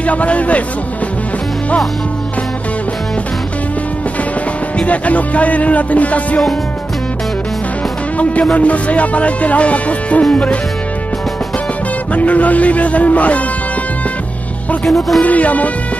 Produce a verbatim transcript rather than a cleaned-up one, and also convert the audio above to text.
Para el beso. Ah. Y déjanos caer en la tentación, aunque más no sea para alterar la costumbre, mas no nos libres del mal, porque no tendríamos.